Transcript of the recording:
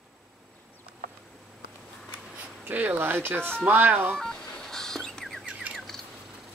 Okay, Elijah, smile.